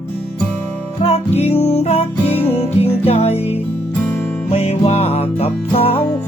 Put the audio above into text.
รักจริงรักจริงจริงใจ ไม่ว่ากับสาว